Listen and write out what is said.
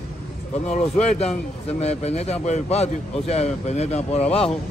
Cuando lo sueltan, se me penetran por el patio, o sea, me penetran por abajo.